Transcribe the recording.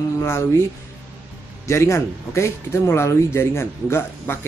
Melalui jaringan. Oke, kita melalui jaringan, nggak pakai.